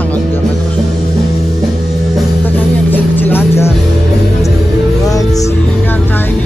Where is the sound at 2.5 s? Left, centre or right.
Centre.